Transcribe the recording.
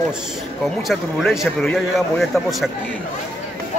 Con mucha turbulencia, pero ya llegamos, ya estamos aquí.